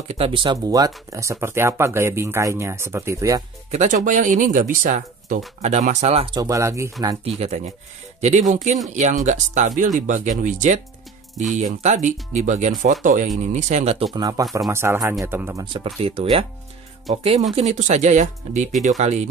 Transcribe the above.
Kita bisa buat seperti apa gaya bingkainya, seperti itu ya. Kita coba yang ini nggak bisa. Tuh, ada masalah, coba lagi nanti katanya. Jadi mungkin yang nggak stabil di bagian widget, di yang tadi, di bagian foto yang ini nih, saya nggak tahu kenapa permasalahannya teman-teman, seperti itu ya. Oke, mungkin itu saja ya di video kali ini.